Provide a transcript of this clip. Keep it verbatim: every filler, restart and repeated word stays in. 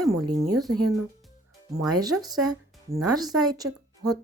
Лінію згину. Майже все, наш зайчик готовий.